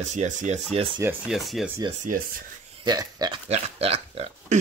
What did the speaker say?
Yes.